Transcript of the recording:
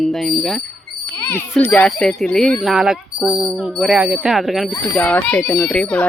ನಿಮ್ಗೆ ಬಿಸಿಲು ಜಾಸ್ತಿ ಐತಿ ಇಲ್ಲಿ. 4:30 ಆಗುತ್ತೆ, ಅದ್ರಾಗ ಬಿಸಿಲು ಜಾಸ್ತಿ ಐತೆ ನೋಡ್ರಿ. ಬಳ್ಳಾರಿ.